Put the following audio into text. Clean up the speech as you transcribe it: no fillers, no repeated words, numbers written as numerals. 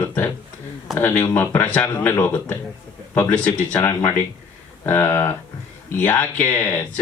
ನಿಮ್ಮ ಪ್ರಚಾರದ ಮೇಲೆ ಹೋಗುತ್ತೆ. ಪಬ್ಲಿಸಿಟಿ ಚೆನ್ನಾಗಿ ಮಾಡಿ. ಯಾಕೆ?